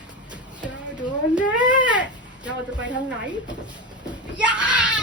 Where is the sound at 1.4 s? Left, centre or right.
Centre.